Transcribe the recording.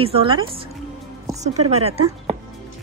$6. Súper barata.